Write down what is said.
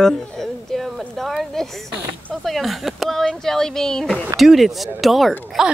I'm doing my darndest. Looks like I'm blowing jelly beans. Dude, it's dark.